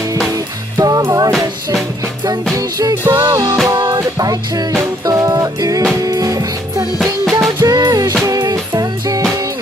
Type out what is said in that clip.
多么热心，曾经是多么的白痴又多余，曾经都只是曾经。